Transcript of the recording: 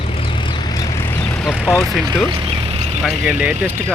ముప్పావు సెంటు మనకి లేటెస్ట్గా.